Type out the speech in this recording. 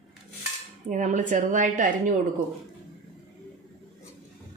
ഇനി നമ്മൾ ചെറുതായിട്ട് അരിഞ്ഞു കൊടുക്കും.